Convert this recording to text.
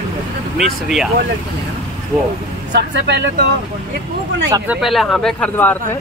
Miss रिया। वो सबसे पहले हमें खरीदवार थे।